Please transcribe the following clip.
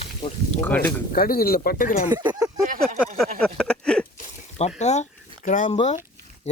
கடுகு. கடுகு இல்லை, பட்டை கிராம்பு. பட்டை கிராம்பு.